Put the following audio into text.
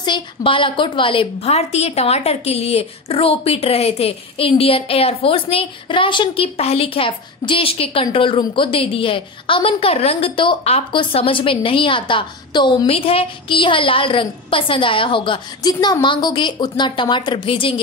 से बालाकोट वाले भारतीय टमाटर के लिए रो पीट रहे थे। Indian air force ने राशन की पहली खेप जैश के कंट्रोल रूम को दे दी है। अमन का रंग तो आपको समझ में नहीं आता, तो उम्मीद है कि यह लाल रंग पसंद आया होगा। जितना मांगोगे उतना टमाटर भेजेंगे।